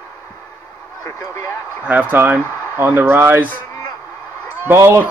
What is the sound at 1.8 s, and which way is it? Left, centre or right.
Speech, right.